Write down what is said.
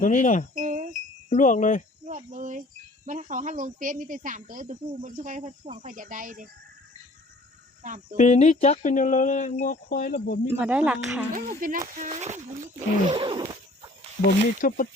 ຕົວນີ້ນະ ເອີ ລວກເລີຍ ລວກເລີຍ. ມັນເຂົາຫັ້ນລົງເຟສມີແຕ່ສາມໂຕ ຕົວຜູ້ມັນຊ່ວຍ ຊ່ວງຂ້ອຍຈະໄດ້ເດ້ ສາມໂຕ. ປີນີ້ຈັກເປັນແນວໃດ ງົວຄວາຍລະບໍ່ມີ ບໍ່ໄດ້ລາຄາ. ເອີ ເປັນລາຄາ. ບໍ່ມີທຸບ